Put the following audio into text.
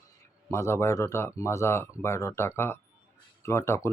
माझा बायोडाटा टाका किंवा टाकून.